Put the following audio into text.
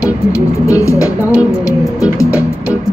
Used to be so lonely.